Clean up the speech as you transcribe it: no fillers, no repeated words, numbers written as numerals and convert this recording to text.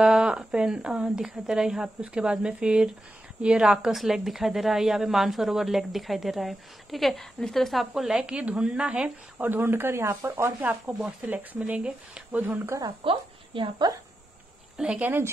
Pen दिखाई दे रहा है यहाँ पे। उसके बाद में फिर ये राकस लेक दिखाई दे रहा है, यहाँ पे मानसरोवर लेक दिखाई दे रहा है, ठीक है। इस तरह से आपको लेक ये ढूंढना है और ढूंढकर यहाँ पर और भी आपको बहुत से लेक्स मिलेंगे, वो ढूंढकर आपको यहाँ पर लेक यानी।